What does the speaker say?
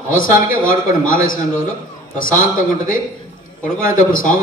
అవసరానికే వాడుకోండి. మాలేసిన రోజులు ప్రశాంతంగా ఉంటుంది. పడుకునేటప్పుడు స్వామి.